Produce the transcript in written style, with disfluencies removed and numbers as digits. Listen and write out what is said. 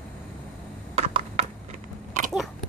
Yeah.